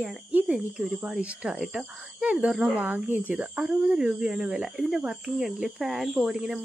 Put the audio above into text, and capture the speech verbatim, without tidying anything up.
ഇതെനിക്ക് ഒരുപാട് ഇഷ്ടമായിട്ടോ. ഞാൻ ഇതൊരെണ്ണം വാങ്ങുകയും ചെയ്തു. അറുപത് രൂപയാണ് വില. ഇതിന്റെ വർക്കിംഗ് കണ്ടില്ലേ, ഫാൻ പോലെ ഇങ്ങനെ.